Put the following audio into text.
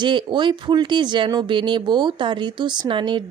যে ওই ফুলটি যেন বেনে বউ তার ঋতু স্নানের।